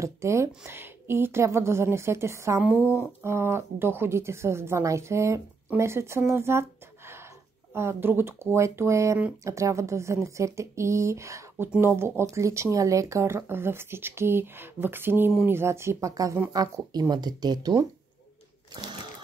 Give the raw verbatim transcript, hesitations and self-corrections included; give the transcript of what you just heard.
И трябва да занесете само а, доходите с дванайсет месеца назад. А, другото, което е, трябва да занесете и отново от личния лекар за всички ваксини и имунизации, пак казвам, ако има детето.